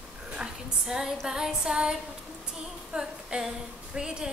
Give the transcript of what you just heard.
Rocking side by side, watching teamwork every day.